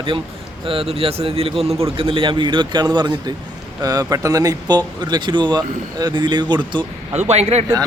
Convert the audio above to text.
ആദ്യം ദുരിതാശ്വാസ നിധിയിലേക്ക് ഒന്നും കൊടുക്കുന്നില്ല, ഞാൻ വീട് വെക്കുകയാണെന്ന് പറഞ്ഞിട്ട് പെട്ടെന്ന് തന്നെ ഇപ്പോൾ 1 ലക്ഷം രൂപ നിധിയിലേക്ക് കൊടുത്തു. അത് ഭയങ്കരമായിട്ട്.